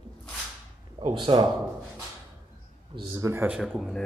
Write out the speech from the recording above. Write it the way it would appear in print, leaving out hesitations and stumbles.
الاوساخ الزبل حاشاكم هنا.